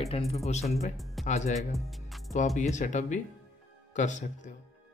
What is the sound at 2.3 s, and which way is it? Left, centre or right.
Speech, left.